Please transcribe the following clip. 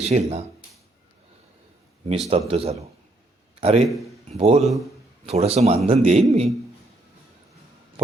देशील ना? मी स्तब्ध झालो. अरे बोल, थोडंसं मानधन देईन मी.